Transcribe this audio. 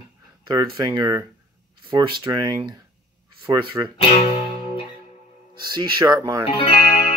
Third finger, fourth string, fourth fret, C sharp minor.